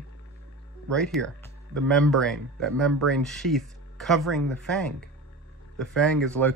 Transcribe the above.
Right here, the membrane, that membrane sheath covering the fang. The fang is located.